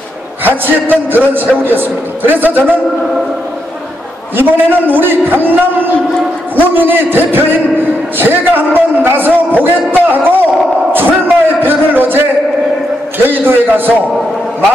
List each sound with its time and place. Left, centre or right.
0.4 s a man's voice: right
4.4 s a man's voice: right
10.9 s a sound: right
13.2 s a man's voice: right